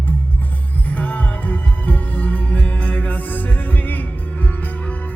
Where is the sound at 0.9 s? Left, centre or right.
Centre.